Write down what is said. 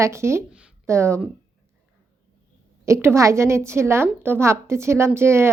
রাখি। তো একটু ভাইজা নিচ্ছিলাম। তো ভাবতেছিলাম যে